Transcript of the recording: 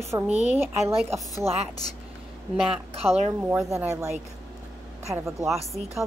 For me, I like a flat matte color more than I like kind of a glossy color.